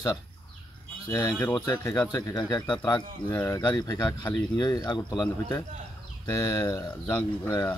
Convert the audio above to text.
Sir. Hingkhe ro check khaikha, check khaikha hingkhe ekta truck gari phaikha khali hinwi Agartala ni hoite. Te jang.